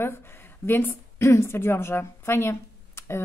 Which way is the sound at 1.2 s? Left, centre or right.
Left.